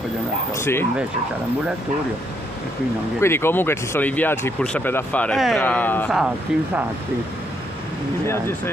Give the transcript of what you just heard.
Sì. Invece c'è l'ambulatorio e qui non viene. Quindi comunque ci sono i viaggi pur sempre da fare. Infatti. I viaggi.